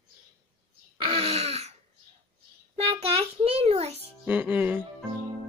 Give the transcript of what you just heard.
Макашный нос.